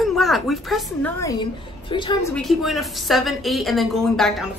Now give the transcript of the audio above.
Wow, we've pressed 9 3 times and we keep going to 7, 8, and then going back down to